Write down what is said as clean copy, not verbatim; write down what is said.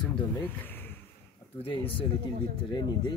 Sumdo Lake. Today is a little bit rainy day.